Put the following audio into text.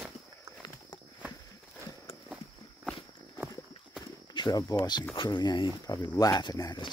Trail boss and crew, yeah, he's probably laughing at us.